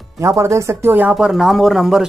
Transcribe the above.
यहाँ पर देख सकते हो, यहाँ पर नाम और नंबर।